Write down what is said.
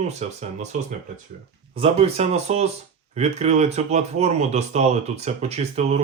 Все, насос не працює. Забився насос, відкрили цю платформу, достали тут все, почистили.